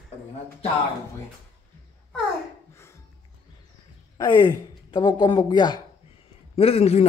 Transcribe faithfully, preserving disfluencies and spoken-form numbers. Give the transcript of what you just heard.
Mina tano boy. Ayi, ta va komba ku ya ni ri tindlwini.